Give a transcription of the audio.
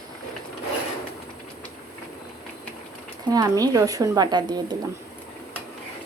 এখানে আমি রসুন বাটা দিয়ে দিলাম।